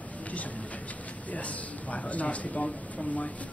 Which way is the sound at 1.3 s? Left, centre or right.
Left.